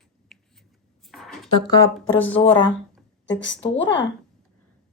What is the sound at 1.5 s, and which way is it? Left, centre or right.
Speech, centre.